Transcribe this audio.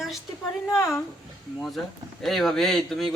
আসতে পারি না। মজা এইভাবে এই তুমি।